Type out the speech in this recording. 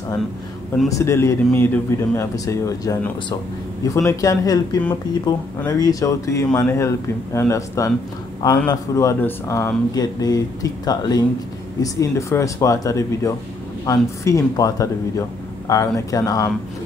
And when I see the lady made the video, I have to say, yo, Jah know. So if you can help him, my people, and I reach out to him and help him, you understand? All you have to do is just get the TikTok link. It's in the first part of the video and fi him part of the video. Or you can